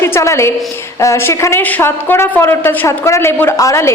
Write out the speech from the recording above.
চালালে সেখানে সাতকরা ফল অর্থাৎ সাতকরা লেবুর আড়ালে।